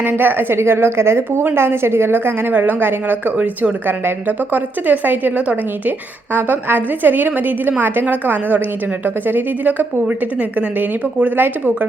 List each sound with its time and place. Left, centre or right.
0.0 s a woman's voice: right